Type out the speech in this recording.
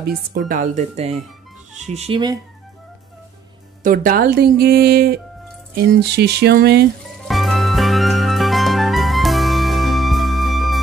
अब इसको डाल देते हैं शीशी में। तो डाल देंगे इन शीशियों में।